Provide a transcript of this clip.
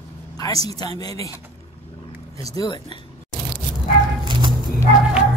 RC time, baby. Let's do it.